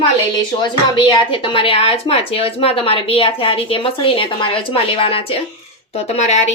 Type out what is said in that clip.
લઈ લઈશું અજમા બે હાથે. તમારે આ અજમા છે, અજમા તમારે બે હાથે આ રીતે મસળીને તમારે અજમા લેવાના છે. તો તમારે આ રીતે.